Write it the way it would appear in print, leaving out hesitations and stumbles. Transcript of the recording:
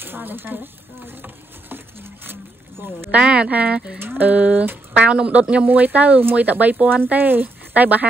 តាថាអឺប៉ាវនំដុតខ្ញុំមួយទៅមួយតែ3000ទេតែបើ។